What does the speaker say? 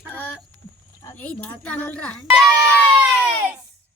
ఏయ్, తిట్టానురా.